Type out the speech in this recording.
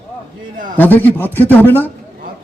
তাদের কি ভাত খেতে হবে না?